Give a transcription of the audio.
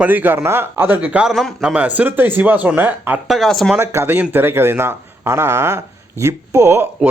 பண்ணியிருக்காருன்னா அதற்கு காரணம் நம்ம சிறுத்தை சிவா சொன்ன அட்டகாசமான கதையும் திரைக்கதையும் தான். ஆனால் இப்போது ஒரு